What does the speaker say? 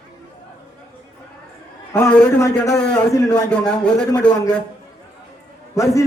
ஆமா, ஒரு தட்டு வாங்கிக்கோங்க. அரிசி நின்று வாங்கிக்கோங்க. ஒரு தட்டு மட்டும் வாங்க. வரிசையில்.